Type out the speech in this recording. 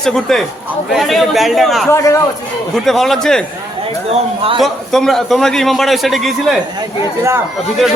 ঘুরতে ঘুরতে ভালো লাগছে? তো তোমরা কি ইমামবাড়া ওই সাইডে গিয়েছিলে? ভিতরে।